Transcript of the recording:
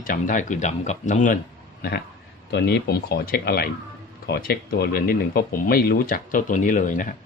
จำได้คือดำกับน้ำเงินนะฮะตัวนี้ผมขอเช็คอะไร ขอเช็คตัวเรือนนิดหนึ่งเพราะผมไม่รู้จักเจ้าตัวนี้เลยนะฮะ